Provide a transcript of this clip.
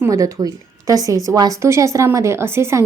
मदत होईल. तसेच वास्तुशास्त्रामध्ये असे